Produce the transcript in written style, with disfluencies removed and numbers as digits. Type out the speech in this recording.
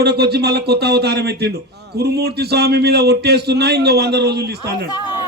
వచ్చి మళ్ళీ కొత్త అవతారం ఎత్తిండు. కురుమూర్తి స్వామి మీద ఒట్టేస్తున్నా ఇంకో 100 రోజులు ఇస్తాడు.